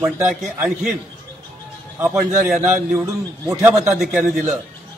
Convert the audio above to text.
म्हणता की आणखीन आपण जर यांना निवडून मोठ्या मताधिक्याने दिलं.